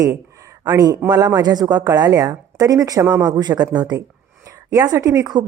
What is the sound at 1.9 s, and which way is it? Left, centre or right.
A woman's voice, right.